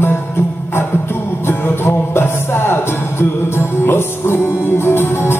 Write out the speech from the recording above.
Abdou de notre ambassade de Moscou.